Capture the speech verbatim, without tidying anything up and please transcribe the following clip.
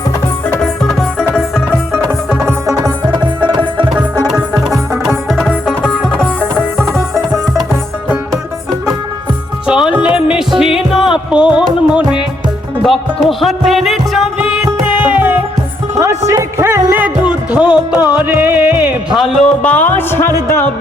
চলে মেশিন আপন মনে দক্ষ হাতের চাবিতে, হাসে খেলে যুদ্ধ করে ভালোবাসার দাবি।